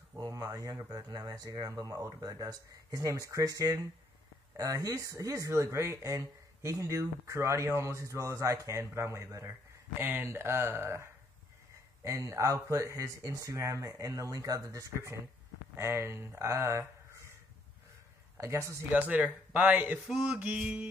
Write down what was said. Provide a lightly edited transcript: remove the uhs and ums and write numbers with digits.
Well, my younger brother doesn't have Instagram, but my older brother does. His name is Christian. He's really great, and he can do karate almost as well as I can, but I'm way better. And I'll put his Instagram in the link of the description. And I guess I'll see you guys later. Bye, Ifugi!